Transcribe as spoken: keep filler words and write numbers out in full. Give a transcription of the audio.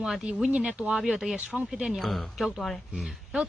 ဒီဝိညာဉ်နဲ့တွားပြီးတော့တကယ် strong ဖြစ်တဲ့နေရာကိုရောက်သွားတယ်။ อืม ရောက်။